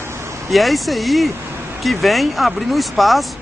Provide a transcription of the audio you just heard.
E é isso aí que vem abrindo espaço.